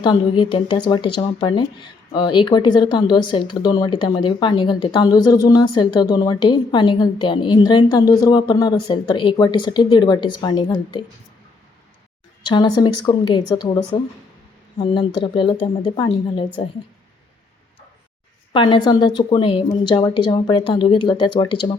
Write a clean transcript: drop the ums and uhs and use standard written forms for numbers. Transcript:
तांदूळ घेते आणि त्याच वाटीच्या मापाने एक वाटी जर तांदूळ असेल तर 2 वाटी त्यामध्ये पाणी घालते. तांदूळ जर जुना असेल तर 2 वाटी पाणी घालते आणि इंद्रायणी तांदूळ जर वापरणार असेल तर 1 वाटीसाठी 1.5 वाटीच पाणी घालते. छान असं मिक्स करून घ्यायचं थोडंसं आणि नंतर आपल्याला त्यामध्ये पाणी घालायचं आहे. पाण्याचा अंदाज चुकू नये म्हणून ज्या वाटीच्या मापाने तांदूळ घेतला त्याच वाटीच्या मापाने.